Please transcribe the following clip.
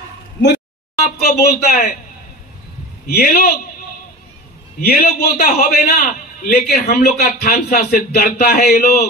मुझे आपको बोलता है, ये लोग बोलता হবে না, लेकिन हम लोग का थानसा से डरता है ये लोग।